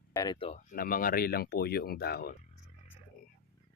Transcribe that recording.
Kaya nito, na mga lang po yung dahon.